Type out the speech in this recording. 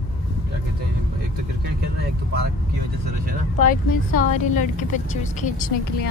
क्या कहते हैं, एक तो क्रिकेट खेल रहे हैं, एक तो पार्क की वजह से रश है ना। पार्क में सारे लड़के पिक्चर्स खींचने के लिए।